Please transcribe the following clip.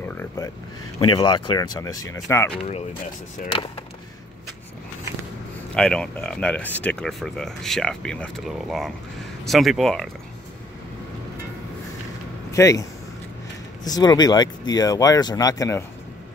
Shorter, but when you have a lot of clearance on this unit, it's not really necessary. So I'm not a stickler for the shaft being left a little long. Some people are, though. Okay, this is what it'll be like. The wires are not going to